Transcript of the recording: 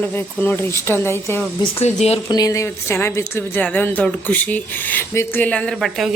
ಮಾಡಬೇಕು ನೋಡ್ರಿ, ಇಷ್ಟೊಂದು ಐತೆ ಬಿಸಿಲು. ದೇವ್ರ ಪುಣ್ಯದಿಂದ ಇವತ್ತು ಚೆನ್ನಾಗಿ ಬಿಸಿಲು ಬಿದ್ದಿದೆ, ಅದೇ ಒಂದು ದೊಡ್ಡ ಖುಷಿ. ಬಿಸಿಲಿಲ್ಲ ಅಂದರೆ ಬಟ್ಟೆ.